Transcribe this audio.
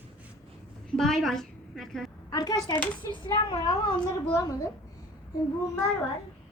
Bay bay. Arkadaşlar, bir sürü silahım var ama onları bulamadım. Bunlar var.